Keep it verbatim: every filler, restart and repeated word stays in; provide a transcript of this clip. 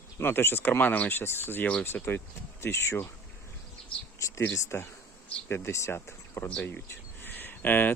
Ну, а той, що з карманами зараз з'явився, той тисяча чотириста п'ятдесят продають. Е,